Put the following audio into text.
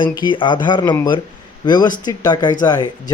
अंकी आधार नंबर व्यवस्थित टाकायचा आहे.